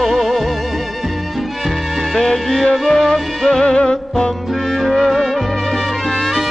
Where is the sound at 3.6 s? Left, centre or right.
Left.